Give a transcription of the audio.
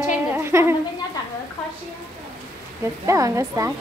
Nkawd xav.